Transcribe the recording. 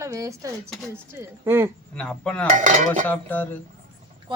வேஸ்ட்டாக வச்சுட்டு வச்சுட்டு. என்ன அப்ப நான் அவ்வளோ சாப்பிட்டாரு.